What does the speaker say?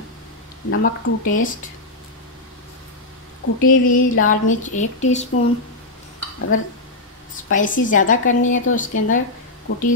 नमक to test, कुटी हुई लाल मिर्च 1 टीस्पून। अगर स्पाइसी ज़्यादा करनी है तो इसके अंदर कुटी।